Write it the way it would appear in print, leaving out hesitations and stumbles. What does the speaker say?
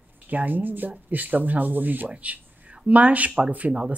Que ainda estamos na lua minguante. Mas para o final da